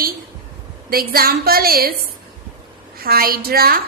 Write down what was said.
The example is Hydra.